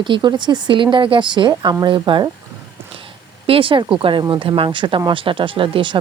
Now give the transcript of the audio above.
কী করেছি, সিলিন্ডার গ্যাসে আমরা এবার প্রেশার কুকারের মধ্যে মাংসটা মশলা টশলা দিয়ে সব।